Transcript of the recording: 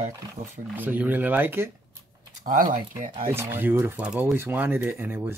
Practical for gaming. So you really like it? I like it. It's beautiful. I've always wanted it, and it was.